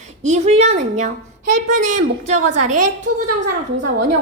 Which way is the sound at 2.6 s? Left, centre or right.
Right.